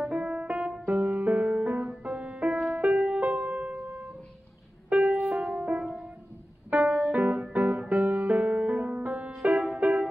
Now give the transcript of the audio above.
(no speech)